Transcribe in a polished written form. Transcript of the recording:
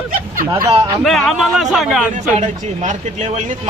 दादा, नाही, आम्हाला सांगा अडचण. काढायची मार्केट लेवलनीच.